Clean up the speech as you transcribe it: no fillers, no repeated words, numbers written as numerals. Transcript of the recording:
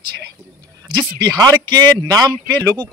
है, जिस बिहार के नाम पे लोगों को।